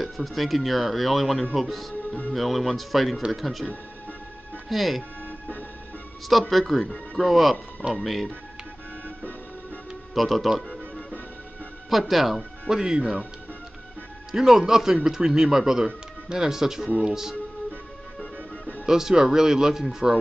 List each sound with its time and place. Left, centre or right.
0.0 s speech: centre
4.6 s speech: centre
6.3 s speech: centre
10.1 s speech: centre
11.9 s speech: centre
12.6 s speech: centre
14.3 s speech: centre
18.2 s music: left
18.9 s speech: centre